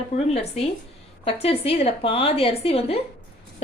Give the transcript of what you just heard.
புழுங்கலரிசி, பச்சரிசி, இதில் பாதி அரிசி வந்து.